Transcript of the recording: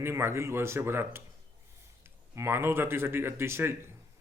मागील वर्षभरात मानवजातीसाठी अतिशय.